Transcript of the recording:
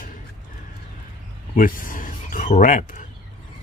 With crap.